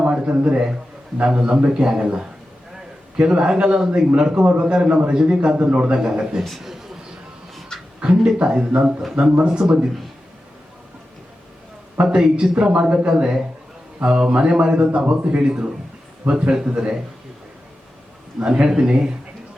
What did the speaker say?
ಮಾಡ್ತಾರೆ ಅಂದರೆ ನಾನು ನಂಬಿಕೆ ಆಗಲ್ಲ. ಕೆಲವು ಆ್ಯಂಗಲ್ ಅಂದ್ರೆ ಈಗ ನಡ್ಕೊಂಡ್ ಬರ್ಬೇಕಾದ್ರೆ ನಮ್ಮ ರಜನಿಕಾಂತ್ ನೋಡ್ದಂಗೆ ಆಗತ್ತೆ. ಖಂಡಿತ ಇದು ನನ್ನ ಮನಸ್ಸು ಬಂದಿತ್ತು. ಮತ್ತೆ ಈ ಚಿತ್ರ ಮಾಡಬೇಕಾದ್ರೆ ಮನೆ ಮಾರಿದಂತ ಅವತ್ತು ಹೇಳಿದ್ರು, ಇವತ್ತು ಹೇಳ್ತಿದ್ದಾರೆ. ನಾನು ಹೇಳ್ತೀನಿ.